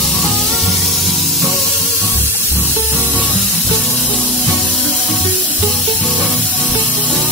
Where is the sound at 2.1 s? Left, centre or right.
Right.